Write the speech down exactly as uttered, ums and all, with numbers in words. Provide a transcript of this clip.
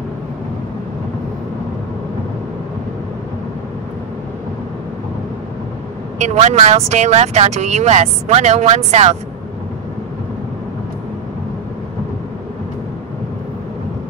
In one mile, stay left onto U S one oh one South.